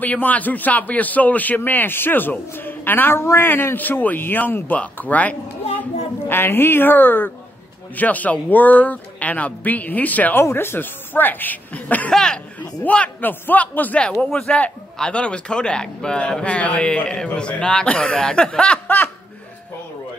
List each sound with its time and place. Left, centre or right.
0.0 s a man's voice: left
6.2 s a man's voice: left
10.5 s a man's voice: left
12.1 s a man's voice: centre
12.5 s a man's voice: left
14.2 s a man's voice: centre